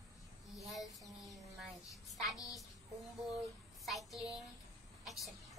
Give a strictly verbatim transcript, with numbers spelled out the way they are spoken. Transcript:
He helps me in my studies, homework, cycling, et cetera.